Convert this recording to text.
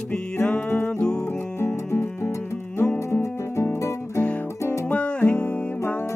Inspirando uma rima.